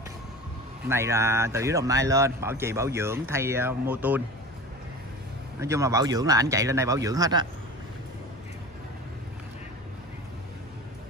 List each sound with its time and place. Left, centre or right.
0.8 s speech: centre
5.6 s speech: centre